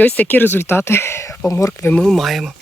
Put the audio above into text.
Ось такі результати по моркві ми маємо.